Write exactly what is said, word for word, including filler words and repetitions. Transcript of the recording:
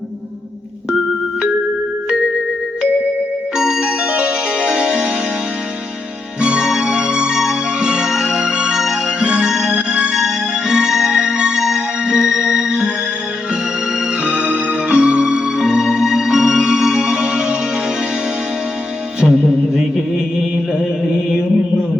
ചന്ദ്രികയിലലിയുന്നു.